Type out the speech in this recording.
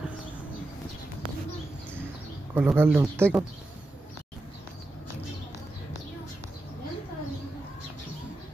Colocarle un texto.